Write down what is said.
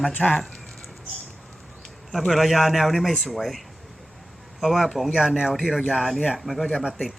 มชาติ ถ้าเผื่อเรายาแนวนี่ไม่สวย เพราะว่าผงยาแนวที่เรายาเนี่ยมันก็จะมาติด